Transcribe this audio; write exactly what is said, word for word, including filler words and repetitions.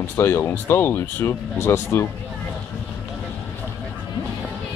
Стоял, он встал и все, застыл.